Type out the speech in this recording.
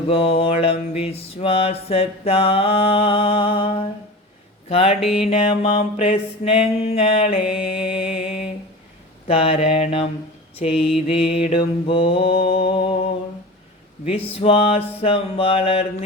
ഗോളം വിശ്വാസത്താൽ കഠിനമാം പ്രശ്നങ്ങളെ തരണം ചെയ്തിടുമ്പോൾ വിശ്വാസം വളർന്നി.